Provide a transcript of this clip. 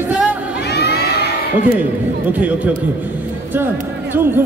오케이, 오케이, 오케이, 오케이. 자, 좀.